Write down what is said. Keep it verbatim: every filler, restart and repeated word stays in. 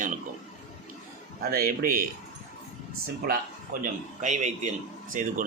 இருக்கும். அதை எப்படி சிம்பிளாக கொஞ்சம் கை வைத்தியம் செய்து கொண்டு.